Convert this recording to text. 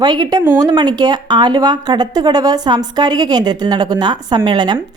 വൈകിട്ട് 3 മണിക്ക് ആലുവ കടത്തുകടവ് സാംസ്കാരിക കേന്ദ്രത്തിൽ നടക്കുന്ന സമ്മേളനം